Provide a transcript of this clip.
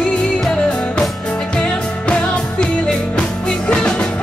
Others. I can't help feeling we could.